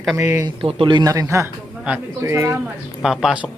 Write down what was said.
Kami tutuloy na rin ha. At ito eh, papasok.